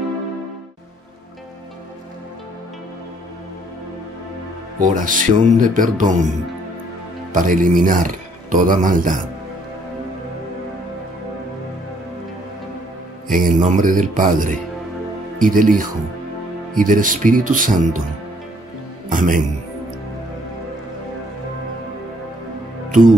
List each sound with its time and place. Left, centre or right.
4.7 s speech: right
7.3 s speech: right
13.3 s speech: right
16.7 s speech: right
19.0 s speech: right
22.8 s speech: right